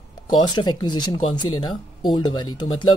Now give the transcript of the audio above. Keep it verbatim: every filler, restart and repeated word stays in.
Cost of acquisition कौन सी लेना, old वाली। तो मतलब।